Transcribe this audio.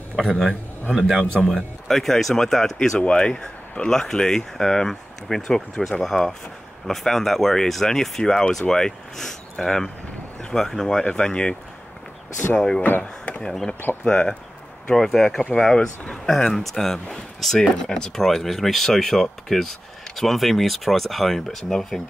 I don't know, hunt them down somewhere. Okay, so my dad is away, but luckily I've been talking to his other half and I found out where he is. He's only a few hours away. He's working away at a venue. So yeah, I'm going to pop there, drive there a couple of hours and see him and surprise him. He's going to be so shocked because it's one thing being surprised at home, but it's another thing